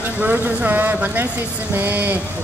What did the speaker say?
모여줘서 만날 수 있음에.